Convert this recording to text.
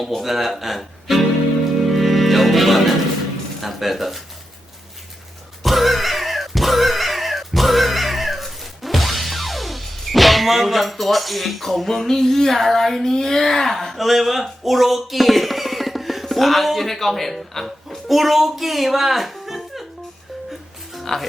ของผมนะครับ อ่ะ เดี๋ยวผมก่อนนะ อ่ะเปิดก่อน กูยังตัวเอกของมึงนี่เฮียอะไรเนี่ย อะไรวะอุโรกิ อุโร อ่ะยืนให้กล้องเห็นอ่ะ อุโรกิว่ะ อ่ะ